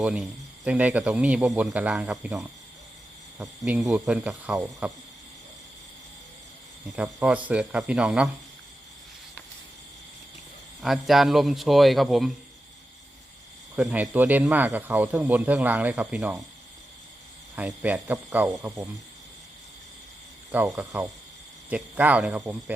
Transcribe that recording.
ตัวนี้จังใดก็ต้องมีบ่บนกับล่างครับพี่น้อง ครับวิ่งรูดเพิ่นกับเข่าครับ นี่ครับพ่อเสิร์ชครับพี่น้องเนาะ อาจารย์ลมโชยครับผม เพิ่นให้ตัวเด่นมากกับเขาเทิงบนเทิงล่างเลยครับพี่น้อง ให้8กับ9ครับผม9กับเขา79เนี่ยครับผม